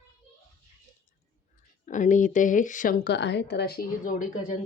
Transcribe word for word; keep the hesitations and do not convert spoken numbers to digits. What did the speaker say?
आणि इथे हे शंख आहे. तर अशी ही जोडी गजन.